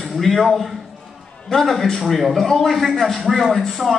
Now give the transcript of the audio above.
Real? None of it's real. The only thing that's real in song.